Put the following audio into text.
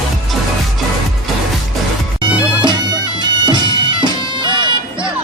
(no speech)